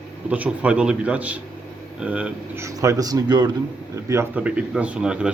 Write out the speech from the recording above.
Bu da çok faydalı bir ilaç. Şu faydasını gördüm. Bir hafta bekledikten sonra arkadaşlar.